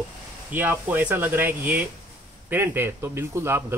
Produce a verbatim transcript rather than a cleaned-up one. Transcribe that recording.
ये आपको ऐसा लग रहा है कि ये करंट है, तो बिल्कुल आप गलत।